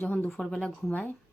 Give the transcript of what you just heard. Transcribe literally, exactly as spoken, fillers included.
যখন দুপুরবেলা ঘুমায়।